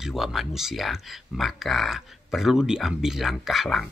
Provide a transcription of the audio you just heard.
Jiwa manusia, maka perlu diambil langkah-langkah.